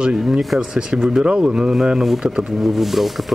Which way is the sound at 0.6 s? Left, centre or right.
Right.